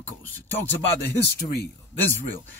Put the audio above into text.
It talks about the history of Israel.